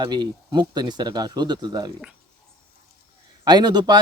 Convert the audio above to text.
मुक्त निसर्गा शोधत जावे. ऐन दुपार.